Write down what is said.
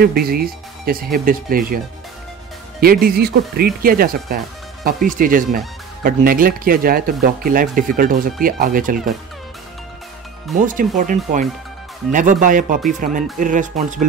Disease जैसे hip dysplasia. ये disease को ट्रीट किया जा सकता है पपी स्टेजेस में, बट नेग्लेक्ट किया जाए तो डॉग की लाइफ डिफिकल्ट हो सकती है आगे चलकर। Most important point, never buy a puppy from an irresponsible।